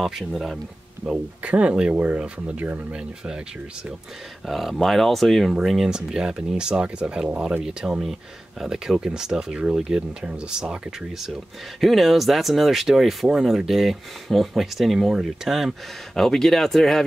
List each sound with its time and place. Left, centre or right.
0.0 s speech: centre
1.0 s speech: right
2.6 s speech: right
2.9 s speech: centre
4.5 s speech: centre
8.0 s speech: centre
16.2 s speech: centre